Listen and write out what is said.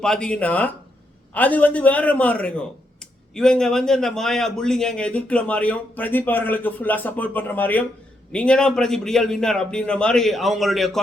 பார்த்தீங்கன்னா அது வந்து வேற மாதிரி இருக்கும். இவங்க வந்து அந்த மாயா புள்ளிங்க எதிர்க்கிற மாதிரியும், பிரதீப் அவர்களுக்கு ஃபுல்லாக சப்போர்ட் பண்ணுற மாதிரியும், நீங்கள் தான் பிரதீப் ரியல் வின்னர் அப்படின்ற மாதிரி அவங்களுடைய.